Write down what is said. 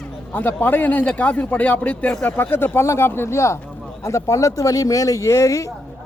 அந்த படையை இந்த காஃபிர் படையை அப்படியே பக்கத்தில் பள்ளம் காமிச்சோம் இல்லையா, அந்த பள்ளத்து வழி மேலே ஏறி.